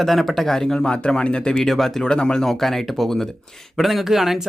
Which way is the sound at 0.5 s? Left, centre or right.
Centre.